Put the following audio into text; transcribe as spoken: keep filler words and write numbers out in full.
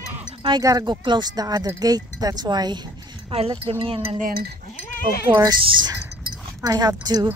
I gotta go close the other gate. That's why I let them in, and then of course I have to.